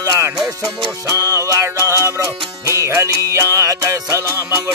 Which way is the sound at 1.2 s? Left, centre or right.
Right.